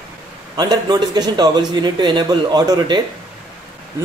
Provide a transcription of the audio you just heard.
Under notification toggles, you need to enable auto rotate.